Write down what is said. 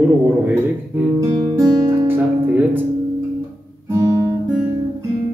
4 3 2-ыг татлаа. Тэгээд.